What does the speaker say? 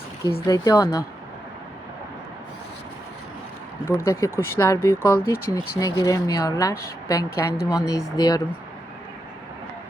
Gizledi onu. Buradaki kuşlar büyük olduğu için içine giremiyorlar. Ben kendim onu izliyorum.